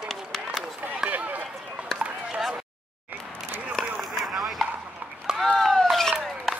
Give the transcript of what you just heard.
You hit it way over there. Now I gotta come over here.